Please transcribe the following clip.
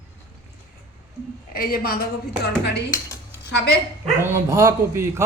এই যে বাঁধাকপির তরকারি খাবে? বাঁধাকপি।